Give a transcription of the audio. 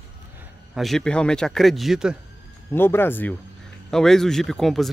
A Jeep realmente acredita no Brasil. Então eis o Jeep Compass.